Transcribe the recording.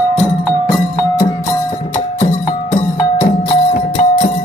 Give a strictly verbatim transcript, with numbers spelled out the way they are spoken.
(no speech)